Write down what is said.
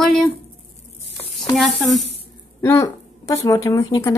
С мясом. Ну, посмотрим, их никогда.